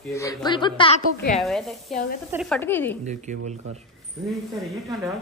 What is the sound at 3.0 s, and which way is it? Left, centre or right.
Speech, right.